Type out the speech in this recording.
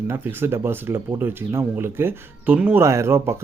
Fixed டெபாசிட்டில் போட்டு வச்சிங்கன்னா உங்களுக்கு 90,000 ரூபா பக்கம்.